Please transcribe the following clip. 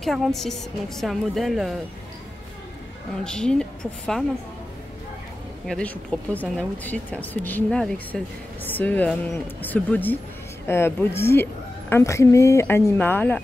46. Donc c'est un modèle en jean pour femmes. Regardez, je vous propose un outfit, ce jean-là avec ce body imprimé animal.